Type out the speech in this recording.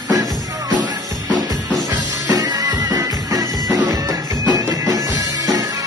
(no speech)